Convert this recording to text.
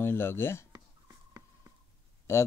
लगे।